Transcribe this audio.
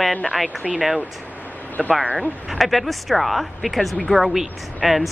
When I clean out the barn, I bed with straw because we grow wheat, and